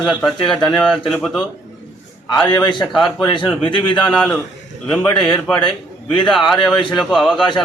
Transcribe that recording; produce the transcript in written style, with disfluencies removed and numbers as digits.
ప్రత్యేక ధన్యవాదాలు తెలుపుతూ, ఆర్యవైశ్య కార్పొరేషన్ విధి విధానాలు వెంబడి ఏర్పడై బీద ఆర్యవైశ్యులకు అవకాశాలు.